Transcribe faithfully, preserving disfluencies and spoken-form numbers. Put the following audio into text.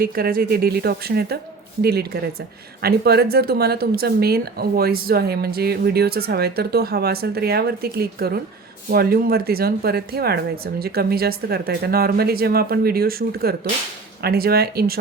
Click करायचं, इथे delete option येतं, डिलीट करायचं. आणि परत जर तुम्हाला तुमचा मेन व्हॉईस जो आहे, म्हणजे व्हिडिओचाच हवा आहे, तर तो हवा असेल तर यावरती क्लिक करून व्हॉल्यूमवरती जाऊन परत हे वाढवायचं, म्हणजे कमी जास्त करता येतं. नॉर्मली जेव्हा आपण व्हिडिओ शूट करतो आणि जेव्हा इन.